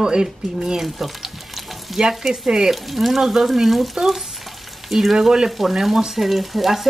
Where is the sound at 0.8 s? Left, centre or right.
Centre.